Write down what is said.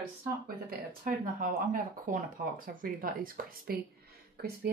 Start with a bit of toad in the hole. I'm going to have a corner part because I really like these crispy, crispy.